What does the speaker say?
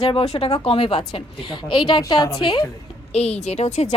১২০০ টাকা কমে পাচ্ছেন। এইটা একটা আছে, এই যে এটা হচ্ছে।